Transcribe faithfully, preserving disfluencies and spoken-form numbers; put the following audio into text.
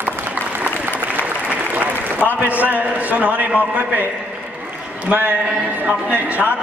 अब इस सुनहरे मौके पे मैं अपने छात्र।